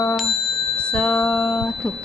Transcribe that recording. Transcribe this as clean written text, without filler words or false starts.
สาธุ.